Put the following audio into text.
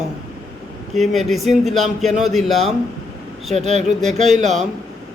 কি মেডিসিন দিলাম, কেন দিলাম সেটা একটু দেখাইলাম।